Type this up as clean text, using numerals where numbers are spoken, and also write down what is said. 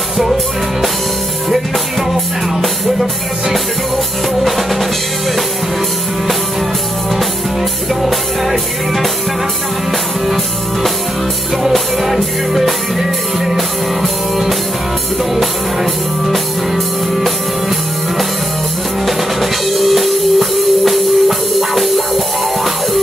Soul, heading up north now, where the birds seem to go. Don't wanna lie here, baby. Don't wanna lie here, nah, nah, nah, nah. Don't wanna lie here, baby. Don't wanna lie here.